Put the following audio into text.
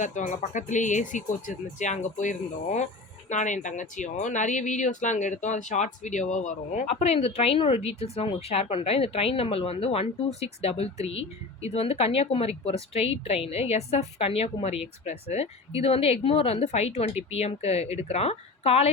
கத்துவாங்க. பக்கத்துலேயே AC coach இருந்துச்சு, அங்கே போயிருந்தோம் நானும் என் தங்கச்சியும். நிறைய வீடியோஸ்லாம் அங்கே எடுத்தோம். அது ஷார்ட்ஸ் வீடியோவாக வரும். அப்புறம் இந்த ட்ரெயினோட டீட்டெயில்ஸ்லாம் உங்களுக்கு ஷேர் பண்ணுறேன். இந்த ட்ரெயின் நம்பர் வந்து 12633. இது வந்து கன்னியாகுமரிக்கு போகிற straight train, SF Kanyakumari express. இது வந்து எக்மோர் வந்து 5:20 PMக்கு எடுக்கிறான். காலை.